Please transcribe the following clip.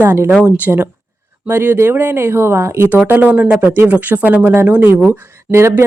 దానిలో ఉంచెను. మరియు దేవుడైన యెహోవా, ఈ తోటలోనున్న ప్రతి వృక్షఫలములను నీవు.